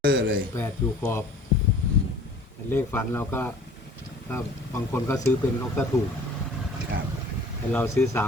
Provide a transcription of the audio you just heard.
อร์เลย 8อยู่ขอบ แต่เลขฝันเราก็ถ้าบางคนก็ซื้อเป็นเขาก็ถูก ครับ แต่เราซื้อ